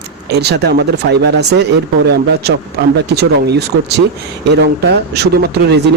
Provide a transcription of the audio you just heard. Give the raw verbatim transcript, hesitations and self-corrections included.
এর সাথে আমাদের ফাইবার আছে। এরপরে আমরা চপ আমরা কিছু রং ইউজ করছি। এই রংটা শুধুমাত্র রেজিন।